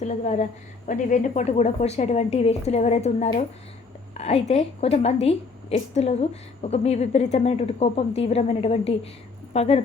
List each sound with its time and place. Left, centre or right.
0.0 s a woman's voice: left
4.4 s a woman's voice: left